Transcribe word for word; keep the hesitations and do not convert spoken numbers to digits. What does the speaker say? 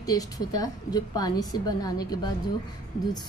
Test होता है जो पानी से बनाने के बाद जो दूध।